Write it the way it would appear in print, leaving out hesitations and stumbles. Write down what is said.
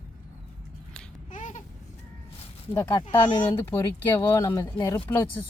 இந்த கட்டா மீன் வந்து பொரிக்கவோ நம்ம நெருப்பில் வச்சு.